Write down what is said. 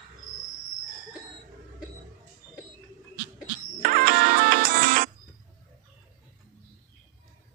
(no speech)